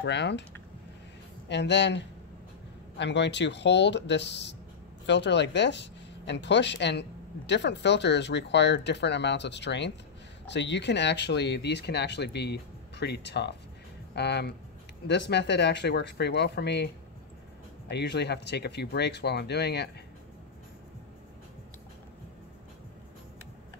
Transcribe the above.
Ground. And then I'm going to hold this filter like this and push, and different filters require different amounts of strength. So these can actually be pretty tough. This method actually works pretty well for me. I usually have to take a few breaks while I'm doing it.